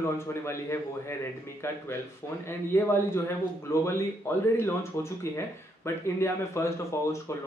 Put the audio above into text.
Launch होने वाली है वो है Redmi का 12 फ़ोन। एंड ये वाली जो है वो globally already launch हो चुकी है, बट इंडिया में 1 अगस्त को।